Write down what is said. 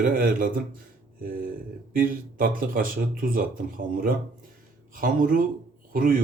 Ayarladım. Bir tatlı kaşığı tuz attım hamura. Hamuru kuru.